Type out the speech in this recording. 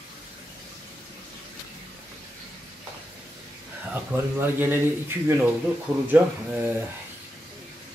Akvaryumlar geleli 2 gün oldu. Kuracağım.